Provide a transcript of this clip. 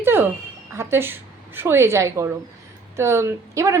তো হাতে সয়ে যায় গরম। তো এবার।